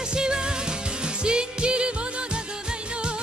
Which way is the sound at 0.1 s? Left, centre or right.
Centre.